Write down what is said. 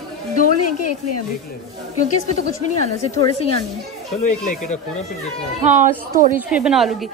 दो लेंगे, एक लें अभी, क्योंकि इसमें तो कुछ भी नहीं आना, सिर्फ थोड़े से ही आने हैं। चलो एक लेके रखो ना, फिर देखना। हाँ, स्टोरेज फिर बना लूंगी।